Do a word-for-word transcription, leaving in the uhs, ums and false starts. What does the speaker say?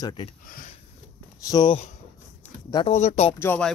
Inserted. So that was a top job I.